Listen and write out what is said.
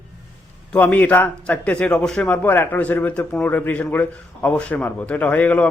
তো আমি এটা 4টে সেট অবশ্যই মারবো, আর একটা সেটের ভিতরে 15 রেপিটেশন করে অবশ্যই মারবো। তো এটা হয়ে গেল।